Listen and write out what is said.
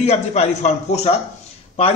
Of the pyriform fossa.